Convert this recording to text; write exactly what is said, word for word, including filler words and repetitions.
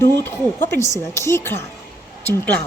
ดูถูกว่าเป็นเสือขี้ขลาด จึงกล่าว